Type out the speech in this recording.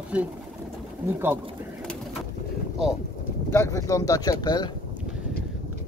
Nikogo. O, tak wygląda czepel.